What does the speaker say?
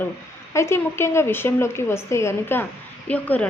అయితే ముఖ్యంగా విషయంలోకి వస్తే కనుక ఈ యొక్క